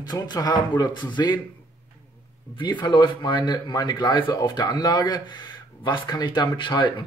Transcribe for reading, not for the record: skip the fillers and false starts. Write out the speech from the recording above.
Funktion zu haben oder zu sehen, wie verläuft meine Gleise auf der Anlage, was kann ich damit schalten. Und